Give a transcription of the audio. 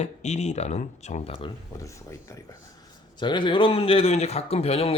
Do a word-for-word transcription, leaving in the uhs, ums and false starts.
일이라는 정답을 얻을 수가 있다 이거야. 자, 그래서 이런 문제도 이제 가끔 변형.